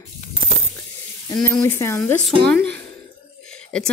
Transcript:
And then we found this one. It's